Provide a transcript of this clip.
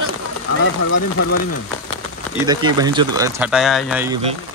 हमारा फरवरी में। ये देखिए बहन जो छटाया है यहाँ ये भी।